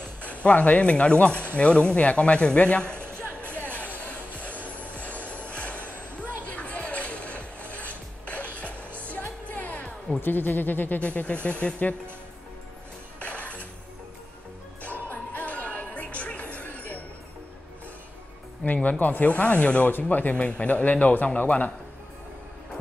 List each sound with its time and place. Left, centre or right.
0.2 s speech: left
3.2 s music: left
4.9 s vehicle: left
5.5 s a sound: left
9.1 s music: left
10.2 s speech: left
11.1 s speech: left
13.2 s music: left
14.8 s music: left
18.7 s speech: left
19.9 s speech: left